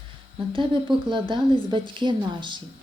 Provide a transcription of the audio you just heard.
На Тебе покладались батьки наші.